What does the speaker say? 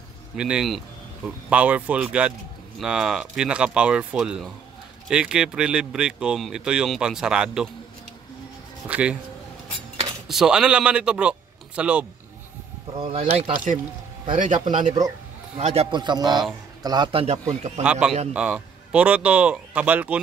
Meaning powerful God na pinaka-powerful, no? AK Prelibricum, ito yung pansarado. Okay. So ano laman ito, bro? Sa loob? Pero lain-lain klase. Pero Japon na ni bro. Nga Japon sa mga kalahatan Japon kapangyarihan. Puro to kabal.